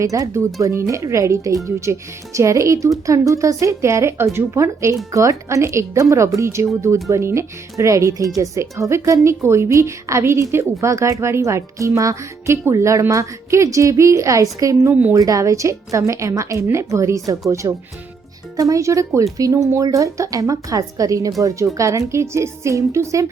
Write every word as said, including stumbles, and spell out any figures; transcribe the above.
દૂધ બનીને રેડી થઈ ગયું છે. જ્યારે એ દૂધ ઠંડુ થશે ત્યારે હજુ પણ એ ઘટ અને એકદમ રબડી જેવું દૂધ બનીને રેડી થઈ જશે. હવે ઘરની કોઈ બી આવી રીતે ઊભા ઘાટવાળી વાટકીમાં કે કુલ્લડમાં કે જે બી આઈસ્ક્રીમનું મોલ્ડ આવે છે, તમે એમાં એમને ભરી શકો છો. તમારી જોડે કુલ્ફીનું મોલ્ડ હોય તો એમાં ખાસ કરીને ભરજો, કારણ કે જે same to same.